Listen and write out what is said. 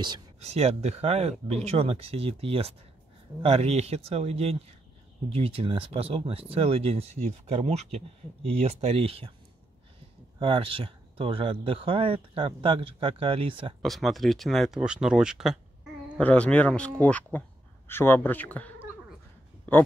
Все отдыхают, бельчонок сидит, ест орехи целый день. Удивительная способность, целый день сидит в кормушке и ест орехи. Арчи тоже отдыхает, так же, как и Алиса. Посмотрите на этого шнурочка размером с кошку, шваброчка. Оп.